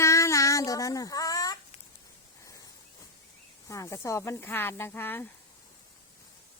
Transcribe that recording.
นะตัวนั้นน่ะ กระสอบมันขาดนะคะ